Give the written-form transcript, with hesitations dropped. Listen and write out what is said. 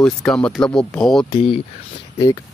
इसका मतलब वो बहुत ही एक।